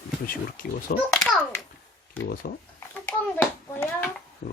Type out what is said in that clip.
이런 식으로 끼워서 뚜껑. 끼워서 뚜껑도 있고요.